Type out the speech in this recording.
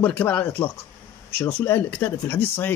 الكبائر على الإطلاق. مش الرسول قال في الحديث الصحيح.